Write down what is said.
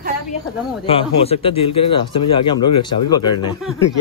खाया पिया खत्म हो जाएगा। हाँ, हो सकता है दिल करे रास्ते में जाके हम लोग रिक्शा भी पकड़ लें।